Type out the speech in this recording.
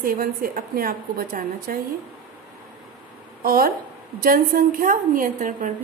Seven से अपने आप को बचाना चाहिए और जनसंख्या नियंत्रण पर भी।